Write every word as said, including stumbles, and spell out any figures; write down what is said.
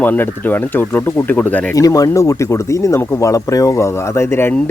മണ്ണെടുത്തിട്ട് വേണം ചുവട്ടിലോട്ട് കൂട്ടി കൊടുക്കാനായിട്ട്. ഇനി മണ്ണ് കൂട്ടി കൊടുത്ത് ഇനി നമുക്ക് വളപ്രയോഗമാകാം. അതായത് രണ്ട്.